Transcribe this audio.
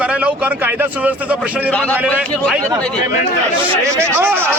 करायला लावू, कारण कायदा सुव्यवस्थेचा प्रश्न निर्माण झालेला आहे.